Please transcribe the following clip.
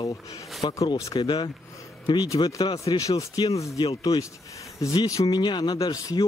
Покровской, да. Видите, в этот раз решил стену сделать. То есть здесь у меня она даже